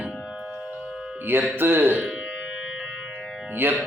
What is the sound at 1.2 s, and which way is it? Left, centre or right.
Speech, right.